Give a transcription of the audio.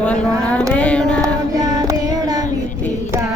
વલોણા વેળા. વેળા વીતી.